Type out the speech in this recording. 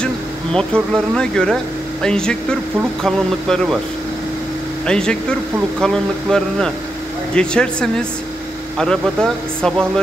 Motorlarına göre enjektör pulu kalınlıkları var. Enjektör pulu kalınlıklarını geçerseniz arabada sabahları